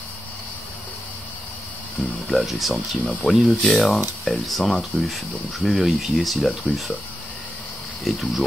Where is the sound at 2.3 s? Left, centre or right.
Centre.